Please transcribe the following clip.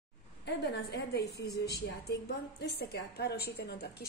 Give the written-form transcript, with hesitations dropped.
Ebben az erdei fűzős játékban össze kell párosítanod a kis.